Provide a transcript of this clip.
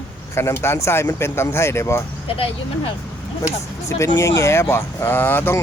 คันน้ำตาลทรายมันเป็นตำไทยได้บ่ ก็ได้อยู่ มันหัก มันสิเป็นแง่ๆ บ่ อ๋อ ต้อง